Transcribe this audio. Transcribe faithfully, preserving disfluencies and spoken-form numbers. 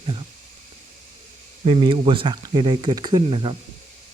นะครับ ไม่มีอุปสรรคใดๆเกิดขึ้นนะครับ